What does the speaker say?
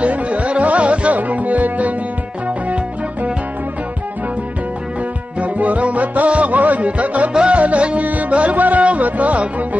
ባልንጀራ ሰውም የለኝ። በልጎራው መጣሁኝ ተቀበለኝ፣ በልጎራው መጣሁኝ።